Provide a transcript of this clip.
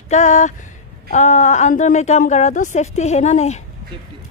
का अंदर में काम करा तो सेफ्टी है ना नहीं?